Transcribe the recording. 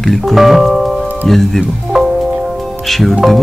Click করব, yes দিব, sure দিব।